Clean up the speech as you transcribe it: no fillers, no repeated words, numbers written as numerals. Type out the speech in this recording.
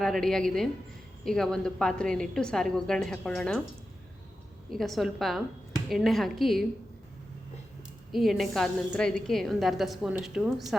ರೆಡಿಯಾಗಿದೆ. ಈಗ ಒಂದು ಪಾತ್ರೆಯನ್ನಿಟ್ಟು ಸಾರಿಗೆ ಒಗ್ಗರಣೆ ಹಾಕ್ಕೊಳ್ಳೋಣ. ಈಗ ಸ್ವಲ್ಪ ಎಣ್ಣೆ ಹಾಕಿ, ಈ ಎಣ್ಣೆ ಕಾದ ನಂತರ ಇದಕ್ಕೆ ಒಂದು ಅರ್ಧ ಸ್ಪೂನಷ್ಟು.